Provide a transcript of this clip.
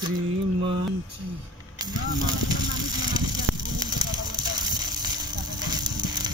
श्रीमान।